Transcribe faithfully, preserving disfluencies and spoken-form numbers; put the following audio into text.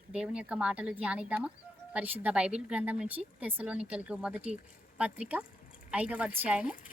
దేవుని యొక్క మాటలు ధ్యానిద్దామా? పరిశుద్ధ బైబిల్ గ్రంథం నుంచి తెస్సలోనికలకు మొదటి పత్రిక ఐదవ అధ్యాయము.